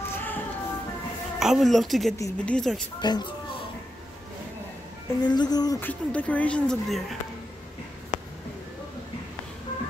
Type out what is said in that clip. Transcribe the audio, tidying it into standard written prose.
I would love to get these, but these are expensive. And then look at all the Christmas decorations up there.